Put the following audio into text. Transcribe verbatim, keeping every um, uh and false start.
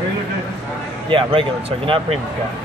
Yeah, regular turkey, not premium cut.